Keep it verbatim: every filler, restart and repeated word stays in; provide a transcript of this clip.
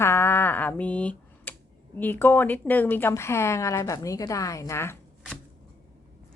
ามี อีโก้นิดนึง มีกำแพงอะไรแบบนี้ก็ได้นะ